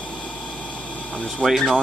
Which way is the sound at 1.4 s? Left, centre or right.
Centre.